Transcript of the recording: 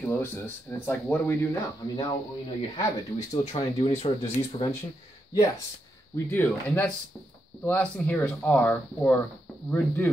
Tuberculosis, and it's like, what do we do now? I mean, now, you know, you have it. Do we still try and do any sort of disease prevention? Yes, we do. And that's the last thing here is R, or reduce.